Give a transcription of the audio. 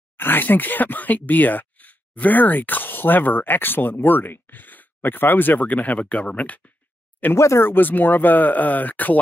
And I think that might be a very clever, excellent wording. Like if I was ever going to have a government, and whether it was more of a